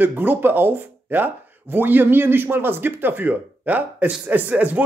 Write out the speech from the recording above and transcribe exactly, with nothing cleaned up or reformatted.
Gruppe auf, ja, wo ihr mir nicht mal was gibt dafür. Ja, es, es, es wurde